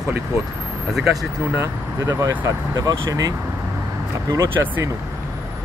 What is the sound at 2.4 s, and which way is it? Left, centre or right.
Speech, right.